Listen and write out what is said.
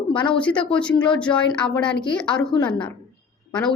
మన ఉచిత కోచింగ్లో జాయిన్ అవ్వడానికి అర్హులన్నారు. మన.